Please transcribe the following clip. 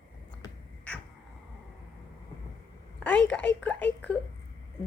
아이고 아이고 아이고.